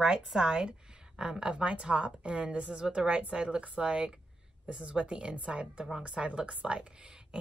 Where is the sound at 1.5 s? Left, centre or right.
Right.